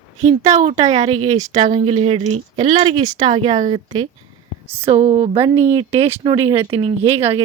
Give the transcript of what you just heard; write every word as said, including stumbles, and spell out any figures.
ಇಂಥ ಊಟ ಯಾರಿಗೆ ಇಷ್ಟ ಆಗಂಗಿಲ್ಲ ಹೇಳ್ರಿ, ಎಲ್ಲರಿಗೆ ಇಷ್ಟ ಆಗೇ ಆಗುತ್ತೆ. ಸೊ ಬನ್ನಿ, ಟೇಸ್ಟ್ ನೋಡಿ ಹೇಳ್ತೀನಿ ಹೇಗಾಗೈತೆ.